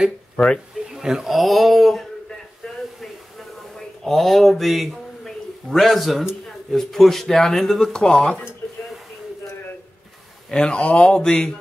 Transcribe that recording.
Right. And all the resin is pushed down into the cloth, and all the